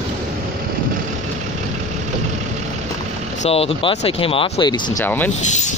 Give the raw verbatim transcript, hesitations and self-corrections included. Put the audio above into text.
So the bus I came off, ladies and gentlemen,